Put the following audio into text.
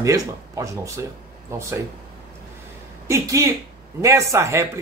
Mesma, pode não ser, não sei. E que nessa réplica